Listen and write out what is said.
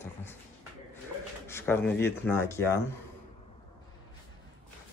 Так вот. Шикарный вид на океан.